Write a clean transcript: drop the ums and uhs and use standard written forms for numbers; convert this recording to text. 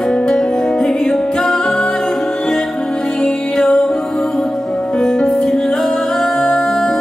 You gotta let me know if you love.